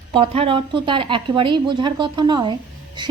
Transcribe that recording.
কথার অর্থ তার একেবারেই বোঝার কথা নয়।